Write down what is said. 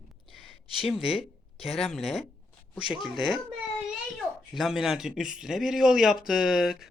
Şimdi Kerem'le bu şekilde Böyle yok. Laminatın üstüne bir yol yaptık.